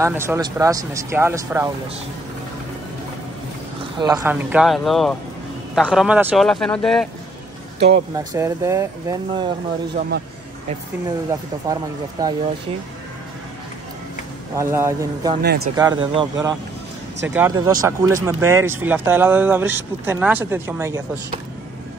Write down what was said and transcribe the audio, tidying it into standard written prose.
Όλες πράσινες και άλλες φράουλες. Λαχανικά εδώ. Τα χρώματα σε όλα φαίνονται top, να ξέρετε. Δεν γνωρίζω άμα ευθύνεται τα φυτοφάρμακα και αυτά ή όχι. Αλλά γενικά ναι, τσεκάρτε εδώ τώρα. Τσεκάρτε εδώ σακούλες με berries, φίλε. Αυτά Ελλάδα δεν τα βρίσκεις πουθενά σε τέτοιο μέγεθος.